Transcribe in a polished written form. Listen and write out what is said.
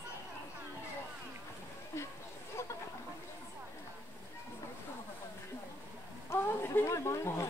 すごい。